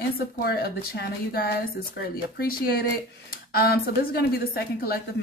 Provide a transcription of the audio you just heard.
And support of the channel, you guys. It's greatly appreciated. So this is going to be the second collective.